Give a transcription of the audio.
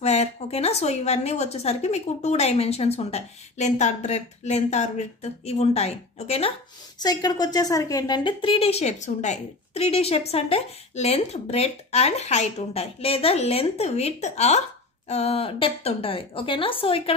Square, ఓకేనా. So ఇవన్నీ వచ్చేసరికి మీకు 2 డైమెన్షన్స్ ఉంటాయి, length or breadth, length or width ఇవి ఉంటాయి, ఓకేనా. సో ఇక్కడికి వచ్చేసరికి ఏంటంటే 3D shapes ఉంటాయి. 3D shapes అంటే length, breadth and height ఉంటాయి, లేదా length, width are depth ఉంటుంది, ఓకేనా. సో ఇక్కడ